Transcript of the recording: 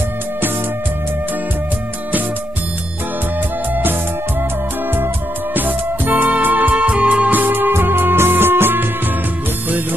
(no speech)